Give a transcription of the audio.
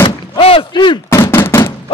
Astim!